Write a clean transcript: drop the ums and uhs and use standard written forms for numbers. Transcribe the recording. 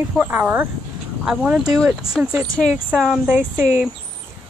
24 hour. I want to do it since it takes, they say,